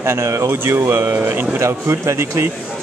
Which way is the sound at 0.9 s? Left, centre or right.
Right.